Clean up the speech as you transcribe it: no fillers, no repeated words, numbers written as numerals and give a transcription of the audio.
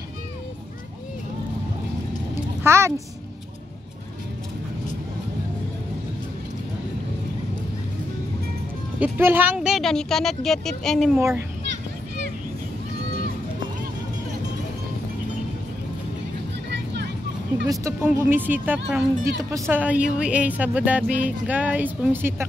Hans! It will hang there, then you cannot get it anymore. Gusto pong bumisita from dito po sa UEA, sa Abu Dhabi. Guys, bumisita.